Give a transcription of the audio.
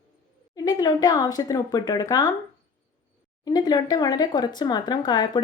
ഇനി ഇതിലോട്ട് ആവശ്യത്തിന് ഉപ്പിട്ട് കൊടുക്കാം. ഇനി ഇതിലോട്ട് വളരെ കുറച്ച് മാത്രം കായപ്പൊടി.